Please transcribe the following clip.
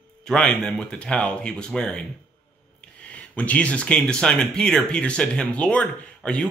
drying them with the towel he was wearing. When Jesus came to Simon Peter, Peter said to him, "Lord, are you